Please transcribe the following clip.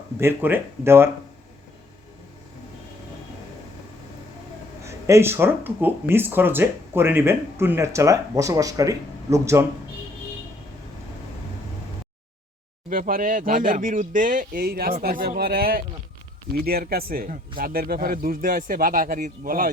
বের করে দেওয়ার। এই সড়কটুকু নিজ খরচে করে নেবেন টুনিয়ারচালায় বসবাসকারী লোকজন। ব্যাপারে যাদের বিরুদ্ধে এই রাস্তার ব্যাপারে মিডিয়ার কাছে যাদের ব্যাপারে দোষ দেওয়া হয়েছে, বাধাকারী বলা।